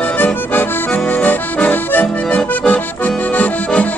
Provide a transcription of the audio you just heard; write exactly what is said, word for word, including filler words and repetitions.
(no speech)